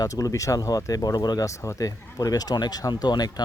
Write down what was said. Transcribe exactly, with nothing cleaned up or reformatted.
গাছগুলো বিশাল হওয়াতে, বড় বড় গাছ হওয়াতে পরিবেশটা অনেক শান্ত, অনেক।